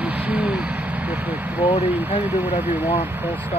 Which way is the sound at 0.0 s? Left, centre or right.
Right.